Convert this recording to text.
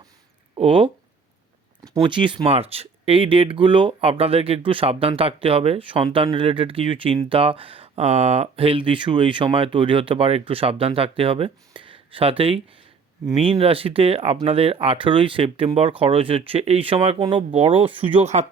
ও 25 March, এই ডেটগুলো আপনাদেরকে একটু সাবধান থাকতে হবে। সন্তান রিলেটেড কিছু চিন্তা, হেলথ ইস্যু এই সময় তৈরি হতে পারে, একটু সাবধান থাকতে হবে। সাথেই মীন রাশিতে আপনাদের 18ই সেপ্টেম্বর খরচ হচ্ছে। এই সময় কোনো বড় সুযোগ হাত